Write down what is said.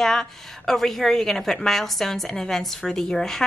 Over here, you're going to put milestones and events for the year ahead.